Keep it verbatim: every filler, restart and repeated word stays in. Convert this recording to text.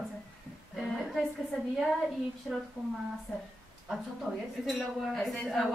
Y, To jest quesadilla i w środku ma ser. A co to jest? Es el agua, es Es agua.